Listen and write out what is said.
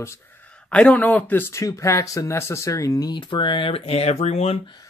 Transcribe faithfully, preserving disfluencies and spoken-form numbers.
I don't know if this two-pack's a necessary need for everyone.